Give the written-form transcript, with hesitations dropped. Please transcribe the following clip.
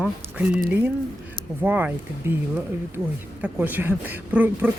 Clean White біл. Ой, також.